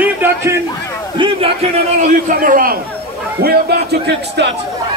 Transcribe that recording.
Leave that king and all of you come around. We're about to kickstart.